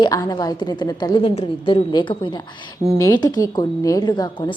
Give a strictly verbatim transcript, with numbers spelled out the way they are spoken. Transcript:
ఆనవాయితీని తన తల్లిదండ్రులు ఇద్దరూ లేకపోయినా నేటికి కొన్నేళ్లుగా కొనసాగుతున్నారు.